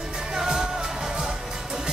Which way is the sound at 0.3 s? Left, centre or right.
Centre.